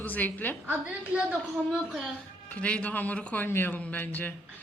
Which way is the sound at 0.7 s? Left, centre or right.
Right.